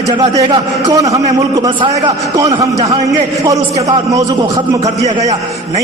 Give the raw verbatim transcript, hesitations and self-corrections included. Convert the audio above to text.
जगह देगा, कौन हमें मुल्क बसाएगा, कौन हम जहाएंगे, और उसके बाद मौजू को खत्म कर दिया गया। नहीं।